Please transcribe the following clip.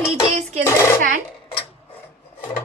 लीजिए इसके अंदर स्टैंड।